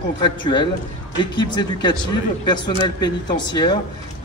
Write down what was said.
Contractuels, équipes éducatives, personnel pénitentiaire.